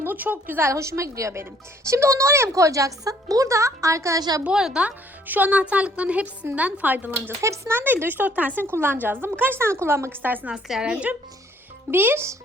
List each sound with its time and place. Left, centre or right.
0.0 s speech: right
0.7 s a woman's voice: right
4.2 s a woman's voice: right
4.4 s speech: centre
4.9 s speech: right
7.4 s a woman's voice: right
7.8 s speech: right
10.2 s speech: right
10.5 s speech: centre
11.9 s speech: right